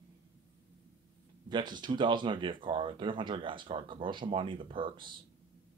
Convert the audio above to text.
Gets his $2,000 gift card, 300 gas card, commercial money, the perks.